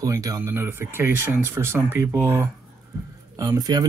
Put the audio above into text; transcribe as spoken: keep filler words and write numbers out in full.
Pulling down the notifications for some people. Um, if you have